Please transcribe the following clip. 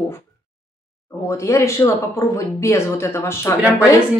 Вот, я решила попробовать без вот этого шага. И прям болезнь.